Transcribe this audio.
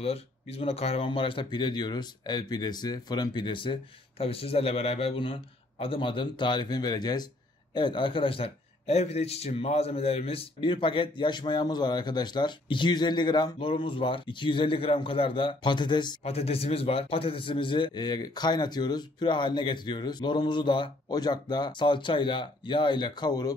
Biz buna Kahramanmaraş'ta pide diyoruz. Ev pidesi, fırın pidesi. Tabii sizlerle beraber bunun adım adım tarifini vereceğiz. Evet arkadaşlar, ev pidesi için malzemelerimiz: bir paket yaş mayamız var arkadaşlar. 250 gram lorumuz var. 250 gram kadar da patatesimiz var. Patatesimizi kaynatıyoruz. Püre haline getiriyoruz. Lorumuzu da ocakta salçayla, yağ ile kavurup